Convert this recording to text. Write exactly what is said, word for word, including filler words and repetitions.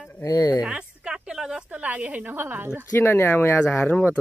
ए घाँस काटेला जस्तो लागे होइन मलाई आज। किन नि आमा आज हार्नुभयो त?